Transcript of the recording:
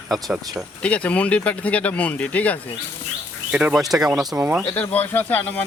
আচ্ছা আচ্ছা, ঠিক আছে, মুন্ডির পেটে থেকে এটা মুন্ডি, ঠিক আছে। এটার বয়সটা কেমন আছে মামা? এটার বয়স আছে আনুমানিক।